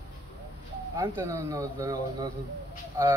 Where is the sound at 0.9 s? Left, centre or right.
Centre.